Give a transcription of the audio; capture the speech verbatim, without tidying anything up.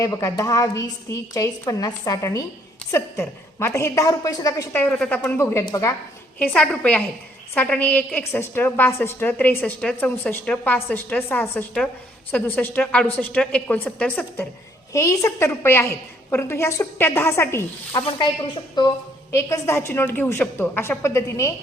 हे बघा, दहा, वीस, तीस, चाळीस, पन्नास, साठ आणि सत्तर. मग आता हे दहा रुपये सुद्धा कसे तयार होतात आपण बघूयात. बघा, हे साठ रुपये आहेत. साठ आणि एक एकसष्ट, बासष्ट, त्रेसष्ट, चौसष्ट, पासष्ट, सहासष्ट, सदुसष्ट, अडुसष्ट, एकोणसत्तर, सत्तर. हेही सत्तर रुपये आहेत. परंतु ह्या सुट्ट्या दहासाठी आपण काय करू शकतो? एकच दहाची नोट घेऊ शकतो. अशा पद्धतीने.